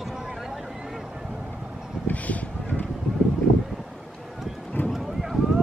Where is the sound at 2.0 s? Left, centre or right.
Left.